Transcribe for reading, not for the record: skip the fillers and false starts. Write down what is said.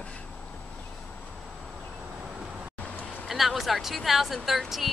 And that was our 2013